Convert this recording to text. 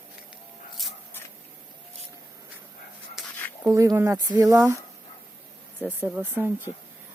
Коли вона цвіла, це село Санті.